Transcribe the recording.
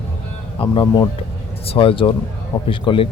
আমরা মোট 6 জন office colleague.